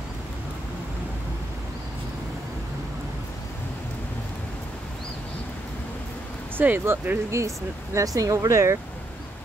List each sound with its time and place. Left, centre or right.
6.6 s speech: right
7.2 s speech: right